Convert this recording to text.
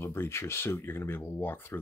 To breach your suit, you're going to be able to walk through.